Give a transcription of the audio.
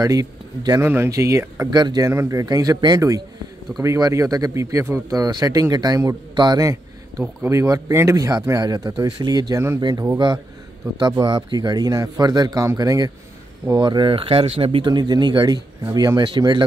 गाड़ी जेन्युइन होनी चाहिए। अगर जेन्युइन कहीं से पेंट हुई तो कभी कभार ये होता है कि PPF setting के टाइम उतारें तो कभी कभार पेंट भी हाथ में आ जाता है, तो इसलिए जेन्युइन पेंट होगा तो तब आपकी गाड़ी ना फर्दर काम करेंगे। और ख़ैर इसने अभी तो नहीं देनी गाड़ी, अभी हम एस्टीमेट।